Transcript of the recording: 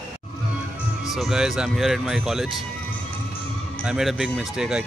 So guys, I'm here at my college. I made a big mistake. I